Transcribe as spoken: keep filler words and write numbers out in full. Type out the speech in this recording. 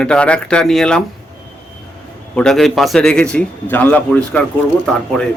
এটা আর একটা নিয়ে এলাম, ওটাকে পাশে রেখেছি, জানলা পরিষ্কার করব তারপরে।